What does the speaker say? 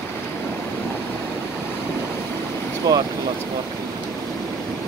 تبارك الله تبارك الله.